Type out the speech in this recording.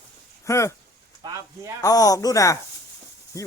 เฮ้อ ปลาเพี้ย เอาออกดูนะ